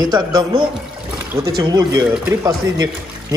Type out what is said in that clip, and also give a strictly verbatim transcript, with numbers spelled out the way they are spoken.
Не так давно, вот эти влоги, три последних.